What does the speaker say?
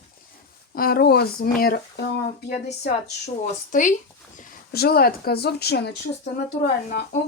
Розмір 56. Жилетка з овчини, чисто натуральна.